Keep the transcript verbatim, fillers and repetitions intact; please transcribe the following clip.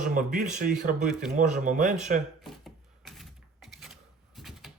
Можемо більше їх робити, можемо менше.